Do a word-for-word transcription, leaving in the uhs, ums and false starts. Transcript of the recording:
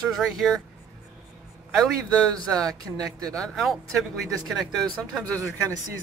Right here, I leave those uh, connected. I, I don't typically disconnect those. Sometimes those are kind of seasonal.